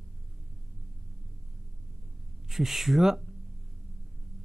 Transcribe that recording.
去学。